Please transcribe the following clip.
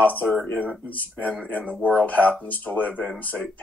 Author in the world happens to live in, say,